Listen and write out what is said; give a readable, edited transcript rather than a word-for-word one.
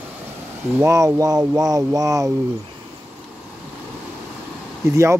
Wow wow wow wow. ಇದು ಯಾವ